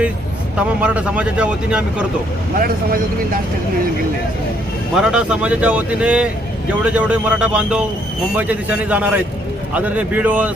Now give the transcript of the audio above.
तमाम मराठा समाजाच्या वतीने आम्ही करतो. मराठा समाजात तुम्ही नाश्त्याचं नियोजन केलेलं आहे. मराठा समाजाच्या वतीने जेवढे जेवढे मराठा बांधव मुंबईच्या दिशेने जाणार आहेत, आदरणीय बीड.